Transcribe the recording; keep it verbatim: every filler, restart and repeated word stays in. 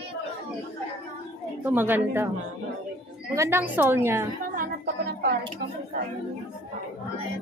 Ito maganda. Magandang sole niya. Hanap ka pa ng Paris.